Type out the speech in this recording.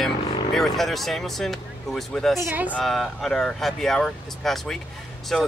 I'm here with Heather Samuelson, who was with us at our happy hour this past week. So.